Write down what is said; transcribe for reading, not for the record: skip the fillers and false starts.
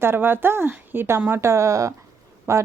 తర్వాత ఈ టమాటా.